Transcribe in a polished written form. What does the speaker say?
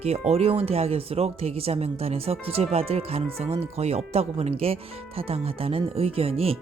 어려운 대학일수록 대기자 명단에서 구제받을 가능성은 거의 없다고 보는 게 타당하다는 의견이.